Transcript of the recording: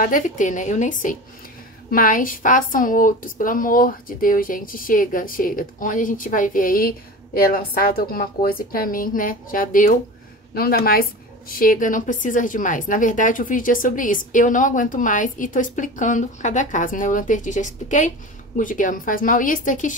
Deve ter, né? Eu nem sei. Mas façam outros, pelo amor de Deus, gente. Chega, chega. Onde a gente vai ver aí é lançado alguma coisa e pra mim, né? Já deu, não dá mais. Chega, não precisa de mais. Na verdade, o vídeo é sobre isso. Eu não aguento mais e tô explicando cada caso, né? O L'Interdit já expliquei, o Good Girl me faz mal. E esse daqui.